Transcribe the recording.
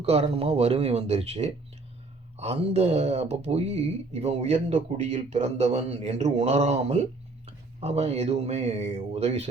காரணமாக வறுமை வந்துருச்சு. அப்போ போய் இவன் உயர்ந்த குடியில் பிறந்தவன் என்று உணராமல் அவன் எதுவுமே உதவி.